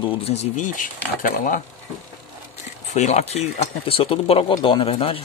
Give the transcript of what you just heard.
Do 220, aquela lá. Foi lá que aconteceu todo o borogodó, não é verdade?